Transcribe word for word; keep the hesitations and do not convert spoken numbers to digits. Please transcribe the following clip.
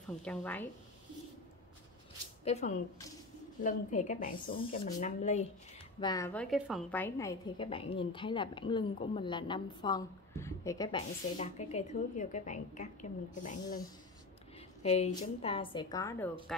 Phần chân váy, cái phần lưng thì các bạn xuống cho mình năm ly. Và với cái phần váy này thì các bạn nhìn thấy là bản lưng của mình là năm phân. Thì các bạn sẽ đặt cái cây thước vô, các bạn cắt cho mình cái bản lưng. Thì chúng ta sẽ có được.